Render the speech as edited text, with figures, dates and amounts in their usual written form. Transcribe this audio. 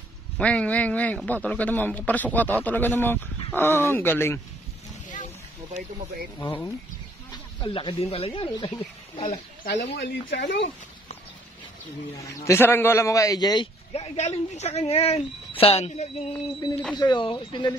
Weng, weng, weng. Aba, talaga naman. Parasukat. Ah, talaga naman. Ah, ang galing. Mabait ito, mabait. Oo. Ang laki din pala yan. Kala mo alit sa ano. Si saranggola mo kay AJ? Galing din sa kanya yan. Saan? Yung binili ko sa'yo, pinalit.